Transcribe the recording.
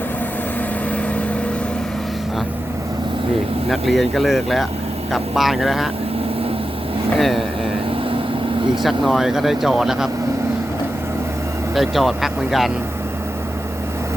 อ่ะ นี่นักเรียนก็เลิกแล้ว กลับบ้านกันแล้วฮะ เออ อีกสักหน่อยก็ได้จอดแล้วครับ ได้จอดพักเหมือนกัน